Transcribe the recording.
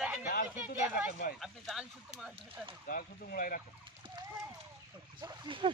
জাল শুধু ধরে রাখেন ভাই। আপনি জাল শুদ্ধ মাছ ধরে রাখেন। জাল শুধু মোড়াই রাখেন।